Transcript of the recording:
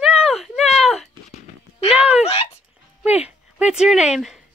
No, no, no. What? Wait, what's your name?